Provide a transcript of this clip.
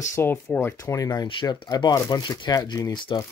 Sold for like 29 shipped. I bought a bunch of CatGenie stuff.